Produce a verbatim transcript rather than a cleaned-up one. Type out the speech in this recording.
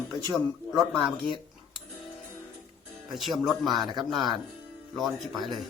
ไปเชื่อมรถมาเมื่อกี้ ไปเชื่อมรถมานะครับหน้า ร้อนชิบหายเลย